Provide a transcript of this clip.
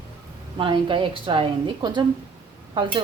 మనం ఇంకా ఎక్స్ట్రా అయింది కొంచెం పలచగా.